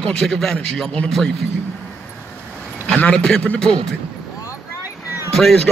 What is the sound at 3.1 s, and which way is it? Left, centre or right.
Speech, centre.